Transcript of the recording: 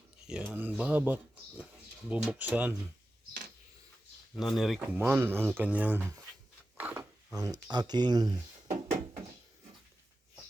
Yan, babak bubuksan na ni Rickman ang aking.